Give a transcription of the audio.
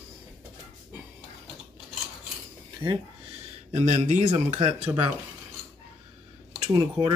Okay, and then these I'm gonna cut to about 2 1/4.